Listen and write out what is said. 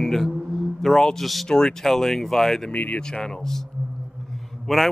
They're all just storytelling via the media channels. When I